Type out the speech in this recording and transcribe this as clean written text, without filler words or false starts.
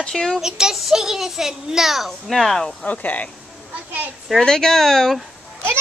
Statue? It just shaking and said no. No. Okay. Okay. There they go.